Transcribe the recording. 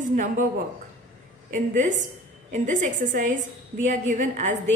Number work. In this exercise, we are given as they.